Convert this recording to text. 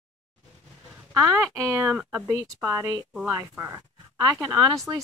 I am a Beachbody lifer. I can honestly